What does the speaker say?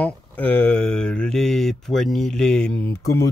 Les poignées, les commodos.